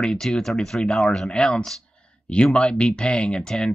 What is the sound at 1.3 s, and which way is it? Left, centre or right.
Speech, left.